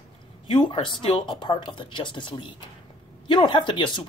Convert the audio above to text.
You are still a part of the Justice League. You don't have to be a super.